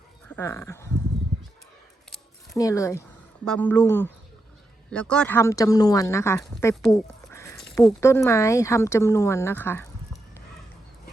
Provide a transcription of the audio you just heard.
เนี่ยเลยบำรุง แล้วก็ทำจำนวนนะคะ ไปปลูกต้นไม้ทำจำนวนนะคะ